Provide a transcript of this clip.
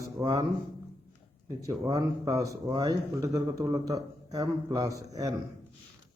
One, নিচে one plus Y whole to কত বলতো? M plus N.